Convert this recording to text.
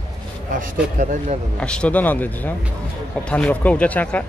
80 када надодем. 80 надодед, хоб, тонировка уҷа чанд?